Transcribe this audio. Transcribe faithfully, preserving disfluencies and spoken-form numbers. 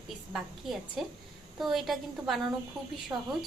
Piece বাকি আছে। তো এটা কিন্তু বানানো খুবই সহজ।